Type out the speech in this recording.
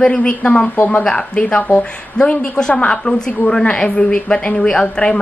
Every week naman po mag-update ako. Though hindi ko siya ma-upload siguro na every week. But anyway, I'll try.